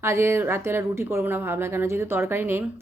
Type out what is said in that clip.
আজকে রাত্রিবেলা রুটি করবো না ভাবলাম, কেন যেহেতু তরকারি নেই।